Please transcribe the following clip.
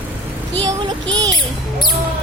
কি ওগুলো কি?